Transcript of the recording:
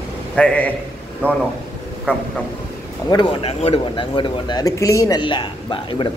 No no, come come. അങ്ങോട്ട് പോകണ്ട, അങ്ങോട്ട് പോകണ്ട, അങ്ങോട്ട് പോകണ്ട, അത് ക്ലീൻ അല്ല. ബാ ഇവിടെ.